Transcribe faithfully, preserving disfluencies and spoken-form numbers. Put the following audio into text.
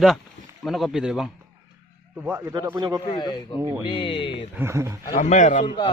Dah, mana kopi tadi, Bang? Coba kita udah punya kopi gitu. Oh, Amer,